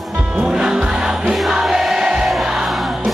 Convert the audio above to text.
Una mala primavera.